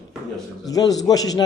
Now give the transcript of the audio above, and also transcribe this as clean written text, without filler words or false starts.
Wniosek. Zgłosić na